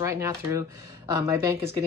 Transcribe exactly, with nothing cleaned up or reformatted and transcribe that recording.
Right now through uh, my bank is getting